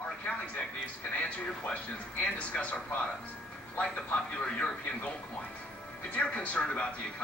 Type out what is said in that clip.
Our account executives can answer your questions and discuss our products, like the popular European gold coins. If you're concerned about the economy,